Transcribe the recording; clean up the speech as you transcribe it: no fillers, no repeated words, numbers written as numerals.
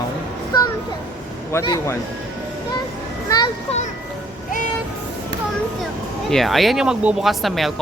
Something. What do you want? There's Malcolm X something. Yeah, ayan yung magbubukas na Melcom.